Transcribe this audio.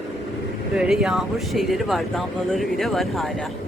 Böyle yağmur şeyleri var, damlaları bile var hala.